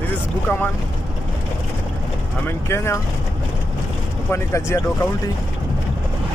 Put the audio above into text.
This is Bukaman. I'm in Kenya. Hapa ni Kajiado County.